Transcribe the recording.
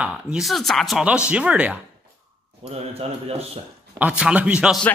啊，你是咋找到媳妇儿的呀？我这人长得比较帅。啊，长得比较帅。